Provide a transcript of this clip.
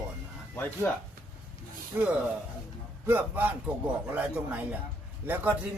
ก่อนนะ ไว้เพื่อ เพื่อบ้านกกอกอะไรตรงไหนแหละแล้วก็ที่